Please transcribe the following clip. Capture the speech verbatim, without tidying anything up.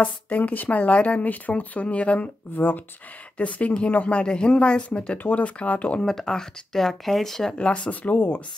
Was, denke ich mal, leider nicht funktionieren wird. Deswegen hier nochmal der Hinweis mit der Todeskarte und mit acht der Kelche, lass es los.